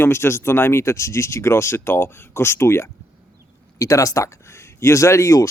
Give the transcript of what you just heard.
Myślę, że co najmniej te 30 groszy to kosztuje. I teraz tak, jeżeli już